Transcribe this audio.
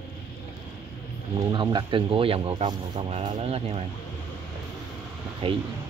Luôn nó không đặc trưng của dòng gò công, gò công là lớn hết nha bạn. Mặt khỉ.